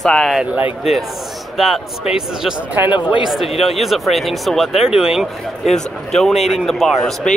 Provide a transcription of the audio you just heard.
Side like this. That space is just kind of wasted. You don't use it for anything. So what they're doing is donating the bars.